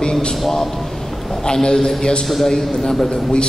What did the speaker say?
Being swabbed. I know that yesterday, the number that we